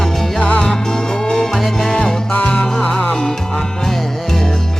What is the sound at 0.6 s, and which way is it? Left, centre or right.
Music, left.